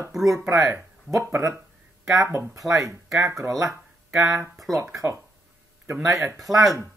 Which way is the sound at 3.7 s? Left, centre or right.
Centre.